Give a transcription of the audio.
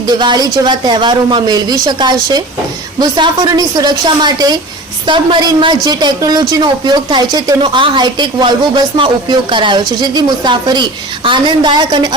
દિવાળી જેવા તહેવારોમાં મેળવી શકાશે. મુસાફરોની સુરક્ષા માટે સબમરીનમાં જે ટેકનોલોજીનો ઉપયોગ થાય છે, તેનો આ હાઈટેક વોલ્વો બસમાં ઉપયોગ કરાયો છે, જેથી મુસાફરી આનંદદાયક અને